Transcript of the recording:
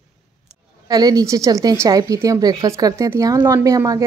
पहले नीचे चलते हैं, चाय पीते हैं, ब्रेकफास्ट करते हैं। तो यहाँ लॉन में हम आ गए।